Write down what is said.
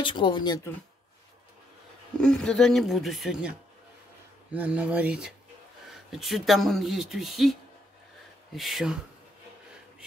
Очков нету. Тогда не буду сегодня, наверное, варить. Чуть там он есть ухи еще.